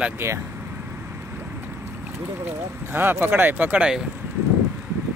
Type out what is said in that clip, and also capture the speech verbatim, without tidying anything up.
लग गया। हाँ पकड़ा है पकड़ा है।